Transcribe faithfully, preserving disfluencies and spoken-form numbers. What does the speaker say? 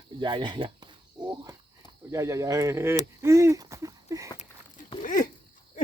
อย่าอย่าอย่าโอ้ อย่าอย่าอย่าเฮ้ยเฮ้ย